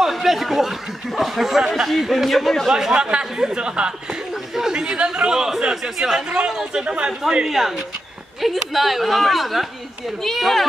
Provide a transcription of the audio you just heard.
Опять гол! Подожди, ты не вышел. Ты не дотронулся, ты не дотронулся, давай быстрее. Я не знаю. Нет.